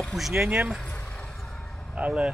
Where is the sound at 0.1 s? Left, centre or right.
Right.